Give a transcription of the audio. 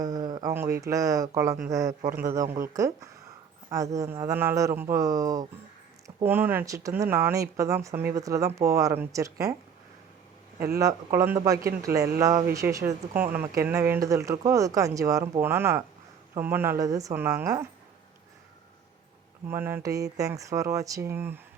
அவங்க வீட்டில் குழந்த பிறந்தது அவங்களுக்கு. அதனால் ரொம்ப போகணுன்னு நினச்சிட்டு இருந்து நானே இப்போ தான் சமீபத்தில் தான் போக ஆரம்பிச்சிருக்கேன். எல்லா குழந்த பாக்கியன்ட்டு இல்லை, எல்லா விசேஷத்துக்கும் நமக்கு என்ன வேண்டுதல் இருக்கோ அதுக்கு 5 வாரம் போனால் நான் ரொம்ப நல்லது சொன்னாங்க. ரொம்ப நன்றி. Thanks for வாட்சிங்.